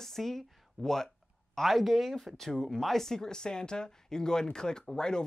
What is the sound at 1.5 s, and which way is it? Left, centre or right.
Speech, centre.